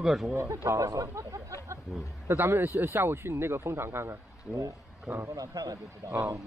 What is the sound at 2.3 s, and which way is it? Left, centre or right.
A man's voice, right.